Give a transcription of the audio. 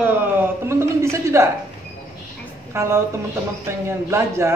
Teman-teman bisa tidak? Kalau teman-teman pengen belajar.